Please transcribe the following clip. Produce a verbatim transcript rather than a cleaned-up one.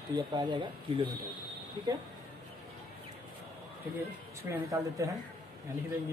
तो ये आपका आ जाएगा किलोमीटर, ठीक है। चलिए इसको यहाँ निकाल देते हैं, यहाँ लिख देंगे।